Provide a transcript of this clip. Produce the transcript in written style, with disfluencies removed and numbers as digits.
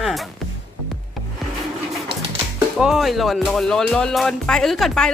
โอ้ยหล่นหล่นหล่นหล่นหล่นไปอื้อก่อนไป